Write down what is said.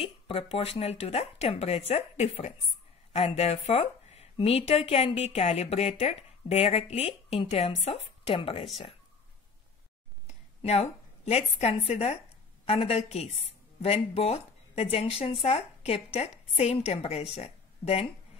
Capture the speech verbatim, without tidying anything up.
Proportional to the temperature difference, and therefore meter can be calibrated directly in terms of temperature. Now let's consider another case when both the junctions are kept at same temperature. Then